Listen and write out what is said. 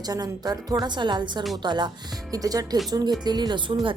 त्याच्यानंतर थोडासा लालसर होत आला की त्याच्यात ठेचून घेतलेली लसूण घातली.